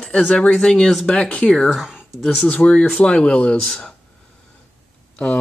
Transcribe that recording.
As everything is back here, this is where your flywheel is.